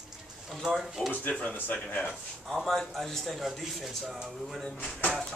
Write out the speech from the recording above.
I'm sorry? What was different in the second half? I just think our defense, we went in halftime.